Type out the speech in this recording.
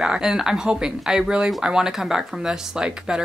Back. And I'm hoping, I want to come back from this like better.